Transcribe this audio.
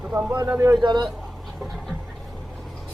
സംഭവം എന്താണെന്ന് ചോദിച്ചാൽ.